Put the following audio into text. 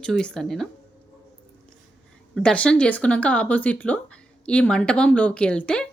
చూపిస్తాను నేను. దర్శనం చేసుకున్నాక ఆపోజిట్లో ఈ మంటపంలోకి వెళ్తే.